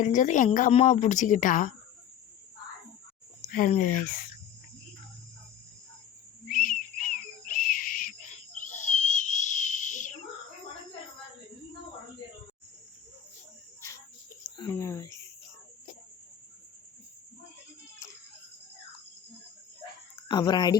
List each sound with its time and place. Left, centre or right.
0.0 s a woman's voice: left
3.4 s speech: left
6.5 s a sound: left
8.7 s a sound: left
9.0 s whistle: left
14.5 s speech: centre
20.2 s speech: centre